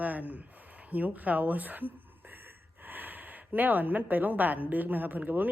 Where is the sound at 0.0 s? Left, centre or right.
Right.